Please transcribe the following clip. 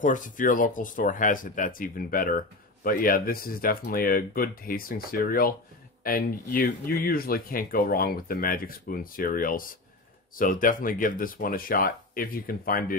Of course, if your local store has it, that's even better. But yeah, this is definitely a good tasting cereal, and you usually can't go wrong with the Magic Spoon cereals. So definitely give this one a shot if you can find it.